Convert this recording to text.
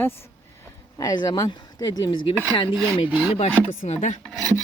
Her zaman dediğimiz gibi kendi yemediğini başkasına da.